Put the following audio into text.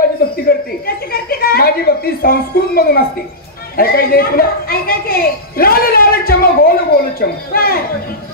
माझी भक्ती करते. कशी करते का? माझी भक्ती संस्कृत मधून असते. ऐकायचंय तुला? ऐकायचे. लाल लाल चम गोल गोल चम. बर.